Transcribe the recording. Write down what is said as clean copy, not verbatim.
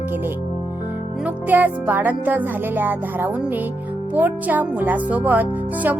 केले. नुकत्याच बाळंत झालेल्या धाराऊंनी पोटच्या मुलासोबत.